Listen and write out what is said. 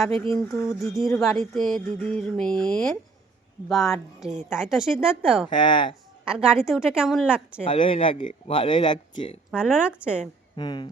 যাবে কিন্তু দিদির বাড়িতে, দিদির মেয়ের বার্থডে, তাই তো সিদ্ধার্থ? হ্যাঁ। আর গাড়িতে উঠে কেমন লাগছে? ভালোই লাগে, ভালোই লাগছে। ভালো লাগছে? হুম।